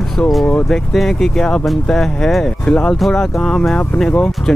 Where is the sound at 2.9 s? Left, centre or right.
Centre.